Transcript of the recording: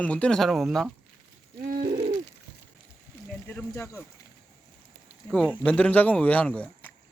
문 뜨는 사람 없나? 맨드름 작업. 그 맨드름 작업은 왜 하는 거야?